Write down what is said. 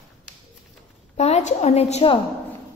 5 અને 6.